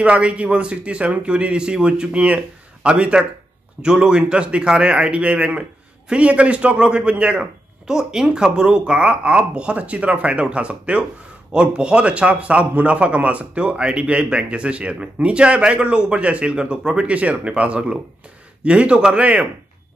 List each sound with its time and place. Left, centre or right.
0.0 s a man's voice: right